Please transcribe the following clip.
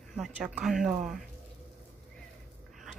Machacando.